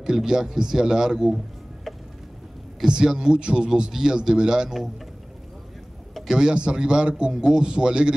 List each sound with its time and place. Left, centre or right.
0.0 s a man's voice: centre
2.8 s a man's voice: centre
6.3 s a man's voice: centre